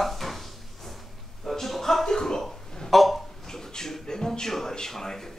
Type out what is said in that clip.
ちょっと買ってくるわ。あ、ちょっとレモンチューハイしかないけど。